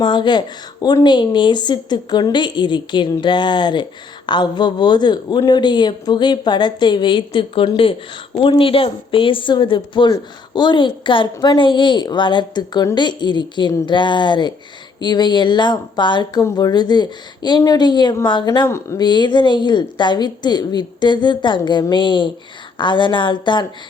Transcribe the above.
உன்னை நேசித்து கொண்டு இருக்கின்றார். அவ்வப்போது உன்னுடைய புகைப்படத்தை வைத்து கொண்டு உன்னிடம் பேசுவது போல் ஒரு கற்பனையை வளர்த்து கொண்டு இருக்கின்றார். இவையெல்லாம் பார்க்கும் பொழுது என்னுடைய மகனம் வேதனையில் தவித்து விட்டது தங்கமே. அதனால்தான்.